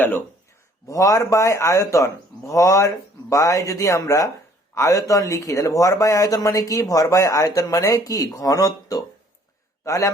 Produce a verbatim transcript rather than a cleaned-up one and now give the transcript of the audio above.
গেল। ভর বাই আয়তন, ভর বাই যদি আমরা আয়তন লিখি, তাহলে ভর বাই আয়তন মানে কি? ভর বাই আয়তন মানে কি? ঘনত্ব। তাহলে।